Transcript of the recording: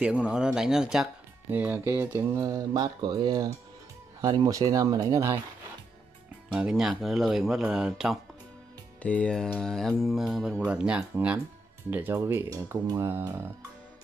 Tiếng của nó đánh rất là chắc. Thì cái tiếng bass của cái 201C5 đánh rất là hay và cái nhạc, cái lời cũng rất là trong. Thì em bật một đoạn nhạc ngắn để cho quý vị cùng.